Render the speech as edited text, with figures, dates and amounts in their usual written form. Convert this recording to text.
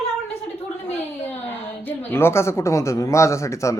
आवडण्यासाठी थोडं मी जन्म घेतला. लोकांचं कुठं म्हणतो मी, माझ्यासाठी चालू.